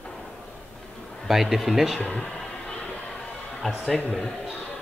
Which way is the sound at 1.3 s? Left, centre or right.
Centre.